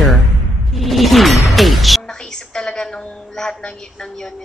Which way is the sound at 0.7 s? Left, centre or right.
Centre.